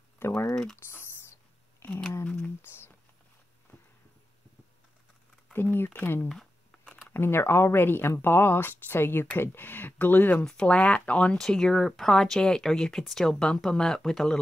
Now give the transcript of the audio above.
The words, and then you can, I mean, they're already embossed, so you could glue them flat onto your project, or you could still bump them up with a little.